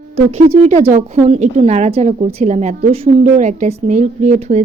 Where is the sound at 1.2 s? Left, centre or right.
Right.